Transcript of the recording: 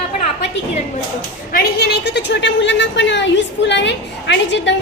आपण आपाती किरण म्हणतो. आणि हे नाही का, तर छोट्या मुलांना पण युजफुल आहे आणि जे.